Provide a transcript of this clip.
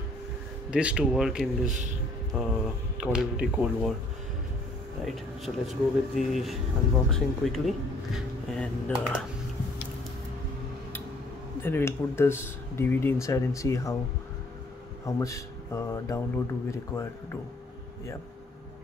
This to work in this Call of Duty Cold War, right? So let's go with the unboxing quickly, and then we'll put this DVD inside and see how much download do we require to do. Yeah.